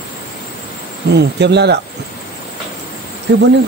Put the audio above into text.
ເກັບແລ້ວລະ ຄືບໍ່ໜຶ່ງ